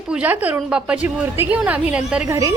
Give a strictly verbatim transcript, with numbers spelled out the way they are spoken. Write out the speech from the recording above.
पूजा करून बाप्पाची मूर्ती घेऊन आम्ही नंतर घरी.